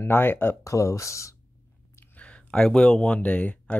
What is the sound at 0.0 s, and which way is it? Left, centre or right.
Speech, left.